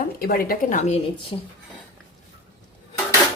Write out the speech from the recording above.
এবার এটাকে নামিয়ে নিচ্ছি।